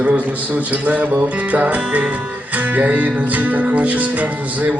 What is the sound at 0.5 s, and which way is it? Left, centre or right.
Speech, right.